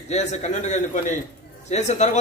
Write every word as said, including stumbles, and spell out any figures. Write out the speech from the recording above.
JAC కన్వీనర్గా ఎన్నుకొని చేసిన తర్వాత.